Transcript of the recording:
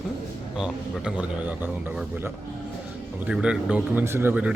ആ വെട്ടം കുറഞ്ഞു പോയതാട്ടോ, അതുകൊണ്ട് കുഴപ്പമില്ല. അപ്പോൾ ഇവിടെ ഡോക്യുമെൻസിന്റെ പരിപാടി.